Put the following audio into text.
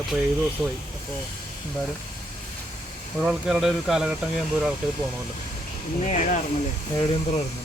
അപ്പോൾ 7 ദിവസമായി. അപ്പോൾ എന്തായാലും ഓരോ ആൾക്കാരുടെ ഒരു കാലഘട്ടം കഴിയുമ്പോൾ ഒരാൾക്കാർ പോകണമല്ലോ. ഇന്ന് 7 ആയിരുന്നല്ലേ? ഏഴ് യന്ത്രമായിരുന്നു.